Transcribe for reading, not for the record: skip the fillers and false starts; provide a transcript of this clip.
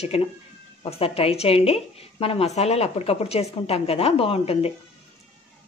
Chicken ఒకసారి try చేయండి. మనం మసాలాలు అప్పటికప్పుడు చేసుకుంటాం కదా, బాగుంటుంది.